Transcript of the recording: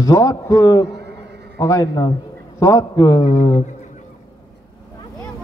Zot ko'p, og'aynilar, zot ko'p.